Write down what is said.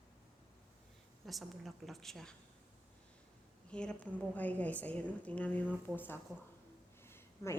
Nasa bulaklak siya. Ang hirap ng buhay, guys. Ayun, oh, tingnan mo yung mga pusa ko.